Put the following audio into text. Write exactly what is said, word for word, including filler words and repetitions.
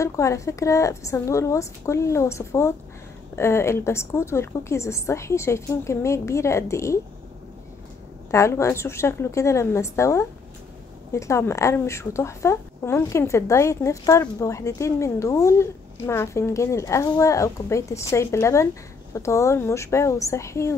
لكم على فكرة في صندوق الوصف كل وصفات البسكوت والكوكيز الصحي. شايفين كمية كبيرة قد إيه؟ تعالوا بقى نشوف شكله كده لما استوى، يطلع مقرمش وتحفة. وممكن في الدايت نفطر بوحدتين من دول مع فنجان القهوة أو كوباية الشاي بلبن، فطار مشبع وصحي.